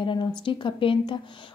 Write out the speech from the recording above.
मेरा नॉनस्टिक का पैन था।